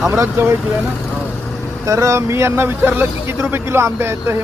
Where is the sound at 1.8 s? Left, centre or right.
Right.